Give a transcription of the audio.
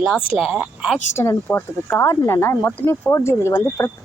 லாஸ்ட்டில் ஆக்சிடென்ட்னு போகிறதுக்கு காரணம் என்னென்னா, மொத்தமே ஃபோர்ஜரி வந்து.